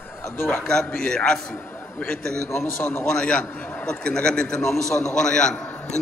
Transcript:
Hadduu wax kaa bi'iyey cafi, wixii tagay nooma soo noqonayaan, dadkii naga dhintay nooma soo noqonayaan.